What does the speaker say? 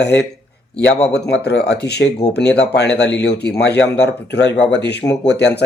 आहेत. याबाबत मात्र अतिशय गोपनीयता पाळण्यात आलेली होती. माजी आमदार पृथ्वीराज बाबा देशमुख व त्यांचा